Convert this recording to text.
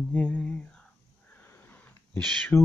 Ищу.